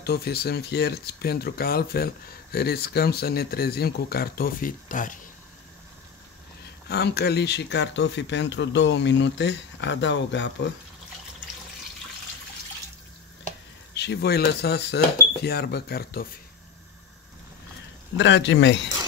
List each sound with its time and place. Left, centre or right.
0.0 s speech: left
6.9 s speech: left
13.9 s speech: left
18.1 s speech: left